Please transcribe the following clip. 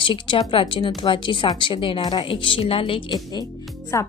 नाशिकच्या प्राचीनत्वाची साक्ष देणारा एक शिलालेख येथे सापडतो.